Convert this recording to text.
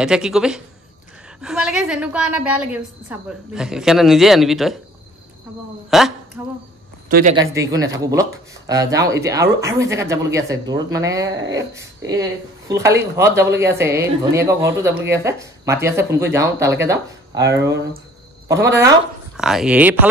এতিয়া কি কবি? তোমালোকে যেনেকুৱা আনা বেয়া লাগে চাব। সেইকাৰণে নিজেই আনিবি তই। হ'ব। হা। হ'ব। তো এতিয়া গাইজ, দেৰি কৰি নাথাকোঁ, ব'লক যাওঁ এতিয়া। আৰু এজেগাত যাবলগীয়া আছে দূৰত, মানে এই ফুলশালী ঘৰত যাবলগীয়া আছে, এই ভনীয়েকৰ ঘৰতো যাবলগীয়া আছে, মাতি আছে, ফোন কৰি যাওঁ, তালৈকে যাওঁ। আৰু প্ৰথমতে যাওঁ এইফালে।